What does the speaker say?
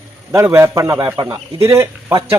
ഇതാണ് വേപ്പെണ്ണ. ഇതിന് പച്ച.